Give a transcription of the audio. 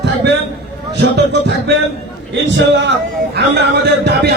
থাকবেন, সতর্ক থাকবেন। ইনশাল্লাহ আমরা আমাদের দাবি।